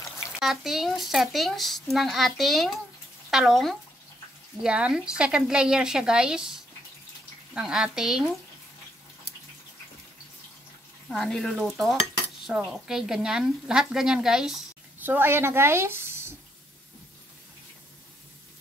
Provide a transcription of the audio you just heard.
Ating settings ng ating talong. Yan. Second layer siya guys ng ating niluluto. So, okay, ganyan. Lahat ganyan guys. So, ayan na guys.